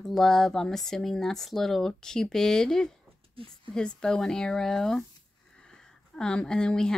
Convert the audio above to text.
Love, I'm assuming that's little Cupid, his bow and arrow. And then we